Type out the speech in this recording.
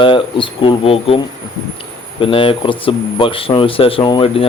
School പോക്കും പിന്നെ കുറച്ച് ഭക്ഷണ വിശേഷവുമായിട്ട്.